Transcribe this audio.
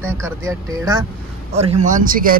कर दिया टेढ़ा। और हिमांशी कह